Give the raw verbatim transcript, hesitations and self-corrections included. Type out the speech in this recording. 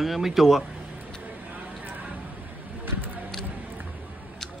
Mới chua.